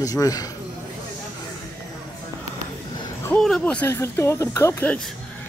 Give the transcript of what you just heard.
It's real. Oh, that boy said for the throw up them cupcakes.